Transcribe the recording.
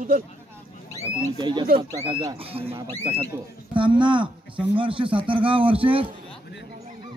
तुम्ही त्याच्यात पत्ता खा, मी मा पत्ता खातो. सामना संघर्ष सातारगाव वर्सेस.